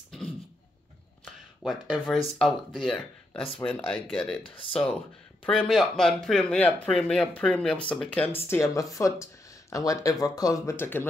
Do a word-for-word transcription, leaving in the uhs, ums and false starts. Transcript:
Whatever is out there, that's when I get it. So pray me up, man, pray me up, pray me up, pray me up, so I can stay on my foot, and whatever comes, I take it.